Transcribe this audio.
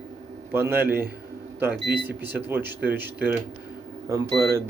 Панелі, так, 250 вольт, 4,4 ампери.